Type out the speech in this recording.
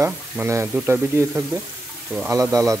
মানে দুটা ভিডিও থাকবে, তো আলাদা আলাদা।